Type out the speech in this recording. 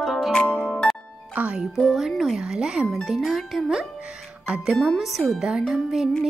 ආයුබෝවන් ඔයාලා හැමදෙනාටම. අද මම සූදානම් වෙන්නේ.